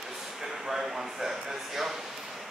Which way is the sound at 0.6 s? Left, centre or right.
Centre.